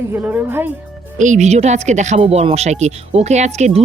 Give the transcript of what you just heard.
গেল রে ভাই। এই ভিডিওটা আজকে দেখাবো বরমশাইকে। ওকে আজকে।